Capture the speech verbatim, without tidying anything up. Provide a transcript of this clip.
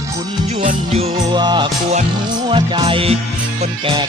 คุณยวนยัวกวนหัวใจ คนแก่